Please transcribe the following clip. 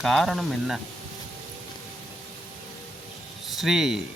காரணம் என்ன? ஸ்ரீ.